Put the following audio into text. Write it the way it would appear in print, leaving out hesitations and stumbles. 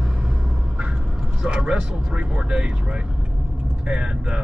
So I wrestled 3 more days, right? And